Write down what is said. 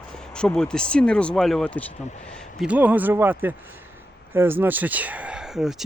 Що будете стіни розвалювати чи там підлогу зривати. Значить, ті